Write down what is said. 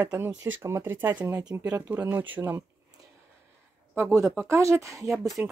Это, ну, слишком отрицательная температура ночью нам погода покажет. Я быстренько.